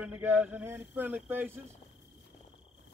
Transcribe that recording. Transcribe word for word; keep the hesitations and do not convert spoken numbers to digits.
The guys in here, any friendly faces?